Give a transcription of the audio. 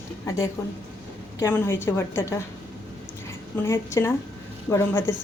আর দেখুন কেমন হয়েছে ভর্তাটা, মনে হচ্ছে না গরম ভাতের।